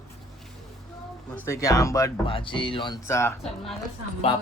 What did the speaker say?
मस्त की आंबट भाजी, लोणचा. चल, माझं सामान.